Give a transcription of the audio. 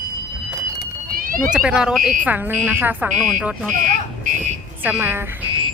นุชจะไปรอรถอีกฝั่งหนึ่งนะคะ ฝั่งโน้นรถนุช จะมา